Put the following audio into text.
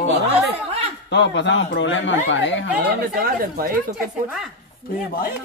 Todos pasamos problemas en pareja. ¿A dónde te vas del país o qué pucha? Vaya.